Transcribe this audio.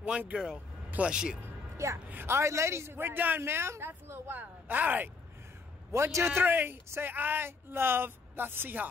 One girl plus you. Yeah. All right, ladies, we're done, ma'am. That's a little wild. All right. 1, 2, 3. Say, I love the Seahawks.